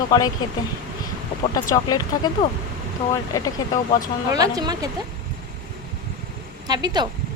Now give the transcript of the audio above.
করে খেতে, ওপরটা চকলেট থাকে তো, তো এটা খেতেও পছন্দ করে। ভালো লাগছে মা খেতে? হ্যাপি তো?